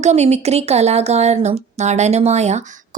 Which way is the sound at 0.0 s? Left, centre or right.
Right.